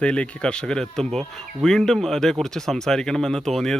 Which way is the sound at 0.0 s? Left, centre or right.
Left.